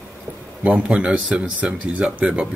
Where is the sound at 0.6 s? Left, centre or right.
Centre.